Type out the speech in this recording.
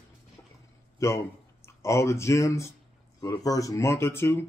So all the gyms for the first month or two.